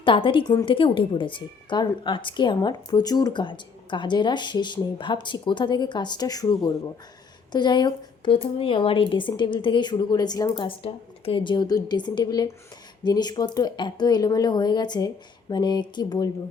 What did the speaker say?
তাড়াতাড়ি ঘুম থেকে উঠে পড়েছি, কারণ আজকে আমার প্রচুর কাজ, কাজের আর শেষ নেই। ভাবছি কোথা থেকে কাজটা শুরু করব। তো যাই হোক, প্রথমেই আমার এই ড্রেসিং টেবিল থেকেই শুরু করেছিলাম কাজটা। যেহেতু ড্রেসিং টেবিলের জিনিসপত্র এত এলোমেলো হয়ে গেছে, মানে কি বলবো।